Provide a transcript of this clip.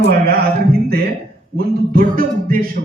ಅದ್ರ ಹಿಂದೆ ಒಂದು ದೊಡ್ಡ ಉದ್ದೇಶ.